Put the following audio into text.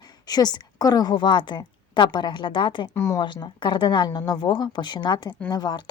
Щось коригувати та переглядати можна, кардинально нового починати не варто.